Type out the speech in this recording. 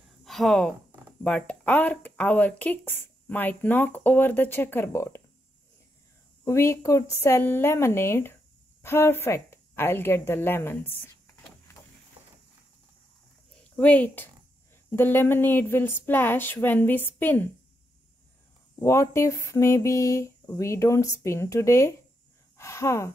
How? But our kicks might knock over the checkerboard. We could sell lemonade. Perfect. I'll get the lemons. Wait, the lemonade will splash when we spin. What if maybe we don't spin today? Ha!